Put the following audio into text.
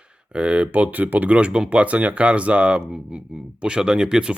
Pod groźbą płacenia kar za posiadanie pieców.